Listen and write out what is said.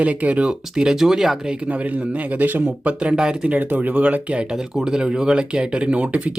ഒരു സ്ഥിരജോലി ആഗ്രഹിക്കുന്നവരിൽ നിന്ന് ഏകദേശം 32,000-ന്റെ അടുത്ത് ഒഴിവുകളൊക്കെ ആയിട്ട്, അതിൽ കൂടുതൽ ഒഴിവുകളൊക്കെ ആയിട്ട് ഒരു നോട്ടിഫിക്കേഷൻ.